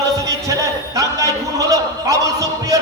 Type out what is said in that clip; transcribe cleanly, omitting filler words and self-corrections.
রশিদির ছেলে দাঙ্গায় খুন হলো, বাবুল সুপ্রিয়।